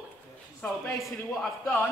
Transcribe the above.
So basically what I've done.